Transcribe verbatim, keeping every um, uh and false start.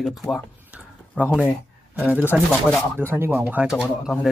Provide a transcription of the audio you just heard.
一个图啊。然后呢，呃，这个三极管坏了啊，这个三极管我还找不到，刚才在。